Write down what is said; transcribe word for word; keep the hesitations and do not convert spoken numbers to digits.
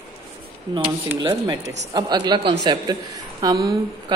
Non singular matrix. अब अगला concept हम।